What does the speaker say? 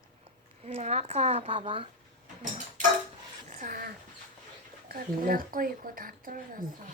엄마 아까 봐봐. 아까 누나 거 이거 다 떨어졌어.